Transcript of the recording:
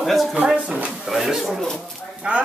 That's cool. Did I miss one?